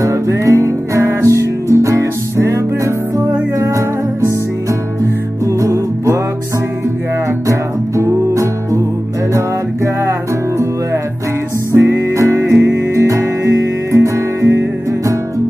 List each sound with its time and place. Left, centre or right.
0.0 s music: right
7.4 s music: right
11.8 s music: right
14.0 s music: right